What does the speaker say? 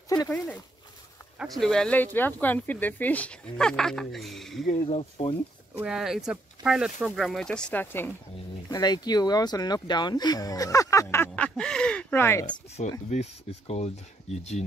Philip, are you late? Actually, we are late. We have to go and feed the fish. Hey, you guys have fun. It's a pilot program. We're just starting. Like you, we're also in lockdown. Oh, I know. Right. So this is called Eugene.